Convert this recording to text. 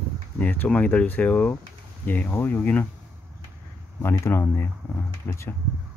예, 좀만 기다려주세요. 예, 여기는 많이도 나왔네요. 그렇죠.